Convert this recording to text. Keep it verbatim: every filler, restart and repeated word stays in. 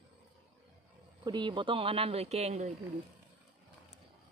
พอดีบ่ต้องอันนั้นเลยแกงเลยดูดิ